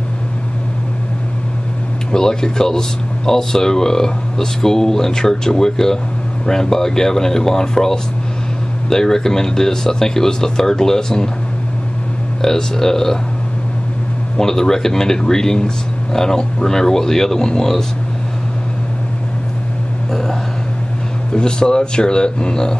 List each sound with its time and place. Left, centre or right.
2.1 s speech: centre
12.4 s speech: centre
14.3 s speech: centre
20.1 s a sound: centre
21.3 s speech: left